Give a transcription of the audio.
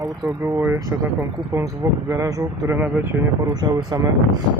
Auto było jeszcze taką kupą zwłok w garażu, które nawet się nie poruszały same.